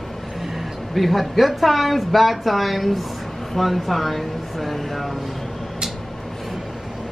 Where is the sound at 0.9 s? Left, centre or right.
Centre.